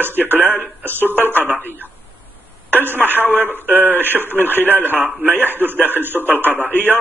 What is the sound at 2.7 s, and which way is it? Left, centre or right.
Speech, right.